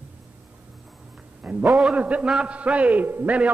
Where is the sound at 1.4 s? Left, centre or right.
Centre.